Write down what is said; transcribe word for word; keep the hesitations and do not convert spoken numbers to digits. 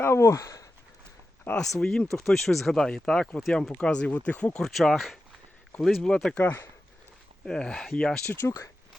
А своїм то хтось щось згадає. Так, от я вам показую в тих корчах. Колись була така е, ящичок.